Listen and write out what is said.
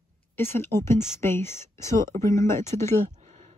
It's an open space. So remember, it's a little.